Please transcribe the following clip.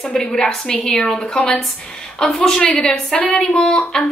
Somebody would ask me here on the comments. Unfortunately, they don't sell it anymore, and